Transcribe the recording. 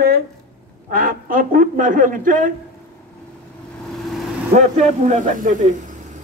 En courte majorité, voté pour le FNDB.